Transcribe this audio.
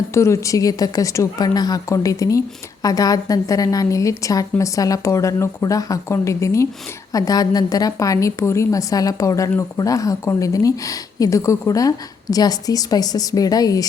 ಮತ್ತು ರುಚಿಗೆ ತಕ್ಕಷ್ಟು ಉಪ್ಪನ್ನು ಹಾಕ್ಕೊಂಡಿದ್ದೀನಿ. ಅದಾದ ನಂತರ ನಾನಿಲ್ಲಿ ಚಾಟ್ ಮಸಾಲ ಪೌಡರ್ನು ಕೂಡ ಹಾಕ್ಕೊಂಡಿದ್ದೀನಿ. ಅದಾದ ನಂತರ ಪಾನಿಪುರಿ ಮಸಾಲ ಪೌಡರ್ನು ಕೂಡ ಹಾಕ್ಕೊಂಡಿದ್ದೀನಿ. ಇದಕ್ಕೂ ಕೂಡ ಜಾಸ್ತಿ ಸ್ಪೈಸಸ್ ಬೇಡ.